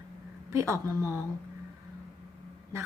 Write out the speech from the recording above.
ไม่ออกมามอง นะ